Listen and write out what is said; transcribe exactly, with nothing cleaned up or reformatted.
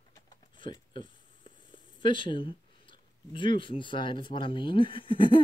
F- fishing juice inside is what I mean.